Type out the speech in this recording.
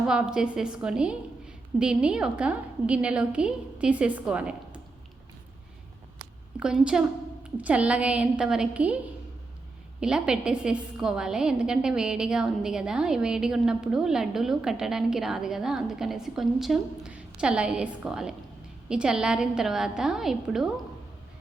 Of చేసేసుకొని దీన్ని ఒక గిన్నెలోకి తీసేసుకోవాలి. కొంచెం చల్లగా అయ్యేంత వరకు ఇలా పెట్టేసేసుకోవాలి. ఎందుకంటే వేడిగా ఉంది కదా, ఈ వేడిగా ఉన్నప్పుడు లడ్డూలు కట్టడానికి రాదు కదా, అందుకనేసి కొంచెం చల్లగా చేసుకోవాలి. ఈ చల్లారిన తర్వాత ఇప్పుడు